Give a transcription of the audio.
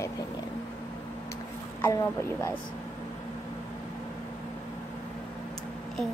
Opinion. I don't know about you guys.